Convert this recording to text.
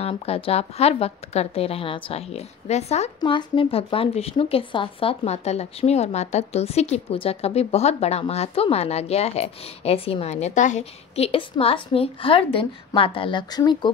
नाम का जाप हर वक्त करते रहना चाहिए। वैशाख मास में भगवान विष्णु के साथ साथ माता लक्ष्मी और माता तुलसी की पूजा का भी बहुत बड़ा महत्व माना गया है। ऐसी मान्यता है कि इस मास में हर दिन माता लक्ष्मी को